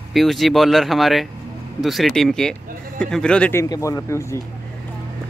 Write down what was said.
Piyush ji bowler हमारे दूसरी team के, विरोधी टीम के बॉलर पीयूष जी।